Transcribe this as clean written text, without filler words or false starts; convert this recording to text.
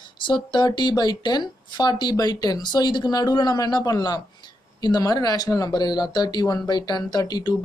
So 30 by 10, 40 by 10. So இதுக்கு நடுவில் நம்ம என்ன பண்ணலாம்? இந்த மாதிரி ரேஷனல் நம்பர் எழுதலாம். 31 by 10, 32.